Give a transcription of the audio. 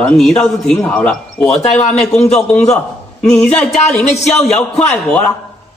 你倒是挺好了，我在外面工作工作，你在家里面逍遥快活了。